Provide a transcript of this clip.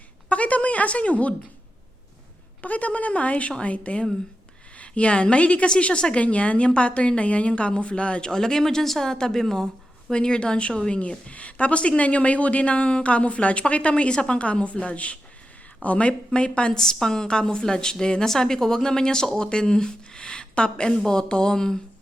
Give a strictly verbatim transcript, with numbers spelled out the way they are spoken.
Pakita mo yung asan yung hood. Pakita mo na maayos yung item. Yan. Mahilig kasi siya sa ganyan. Yung pattern na yan, yung camouflage. O, lagay mo dyan sa tabi mo when you're done showing it. Tapos tignan nyo, may hoodie ng camouflage. Pakita mo yung isa pang camouflage. O, may, may pants pang camouflage din. Nasabi ko, wag naman niya suotin top and bottom.